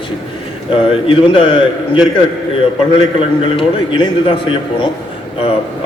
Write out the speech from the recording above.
இது வந்து இங்கே இருக்க பல்கலைக்கழகங்களோடு இணைந்து தான் செய்ய போகிறோம்.